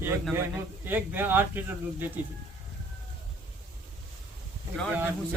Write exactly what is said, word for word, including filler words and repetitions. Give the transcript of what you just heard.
એક ભેંસનું એક ભેં આઠ લીટર દૂધ દેતી હતી. ત્રણ ભેંસું.